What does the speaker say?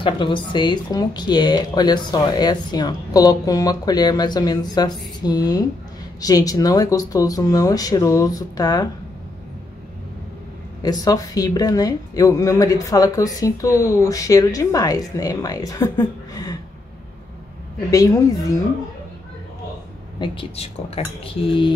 Mostrar pra vocês como que é. Olha só, é assim, ó. Coloco uma colher mais ou menos assim. Gente, não é gostoso, não é cheiroso, tá? É só fibra, né? Meu marido fala que eu sinto o cheiro demais, né? Mas é bem ruinzinho. Aqui, deixa eu colocar aqui.